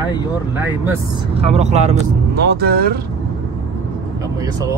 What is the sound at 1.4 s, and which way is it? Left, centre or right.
Speech, centre.